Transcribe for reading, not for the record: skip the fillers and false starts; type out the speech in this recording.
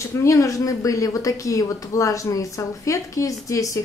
Мне нужны были вот такие вот влажные салфетки. Здесь их